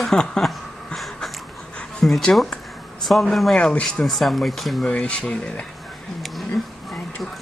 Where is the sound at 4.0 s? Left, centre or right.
Centre.